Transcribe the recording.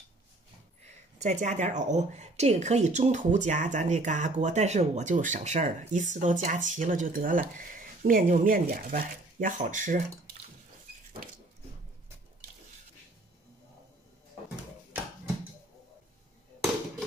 再加点藕，这个可以中途加咱这高压锅，但是我就省事儿了，一次都加齐了就得了，面就面点儿吧，也好吃。